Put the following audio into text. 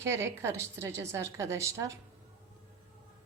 Çekerek karıştıracağız arkadaşlar.